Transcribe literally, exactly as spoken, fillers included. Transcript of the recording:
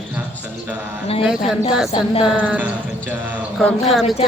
ทสันดาน ในขันธสันดาน ข้าพเจ้า ของข้าพเจ้า